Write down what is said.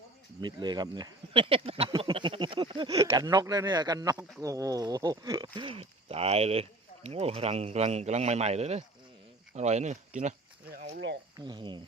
มิดเลยครับเนี่ย กันนกเลยเนี่ยกันนกโอ้โห ตายเลยโอ้รังกำลังใหม่ๆเลยเนี่ยอร่อยนี่กินไหม ไม่เอาหรอก อื้อหือ